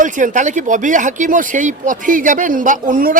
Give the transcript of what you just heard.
বলছেন, তাহলে কি ববি হাকিমও সেই পথেই যাবেন বা অন্যরা?